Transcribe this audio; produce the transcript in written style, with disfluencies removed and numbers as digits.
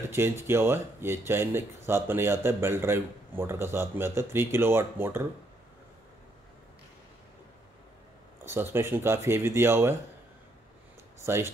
Change किया हुआ है। ये चैन साथ में नहीं आता है, belt drive motor का साथ में आता है। 3 kilowatt motor, suspension काफ़ी हेवी दिया हुआ है, साइज।